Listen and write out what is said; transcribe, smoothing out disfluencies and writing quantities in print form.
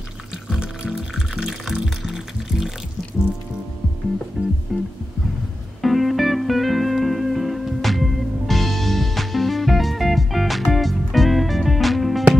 (no speech)